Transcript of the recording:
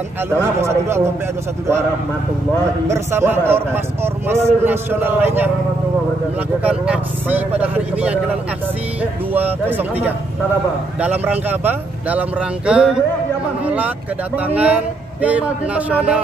Alumni 212 atau PA 212 bersama ormas-ormas nasional lainnya melakukan aksi pada hari ini yang dikenal aksi 203. Dalam rangka apa? Dalam rangka menolak kedatangan tim nasional.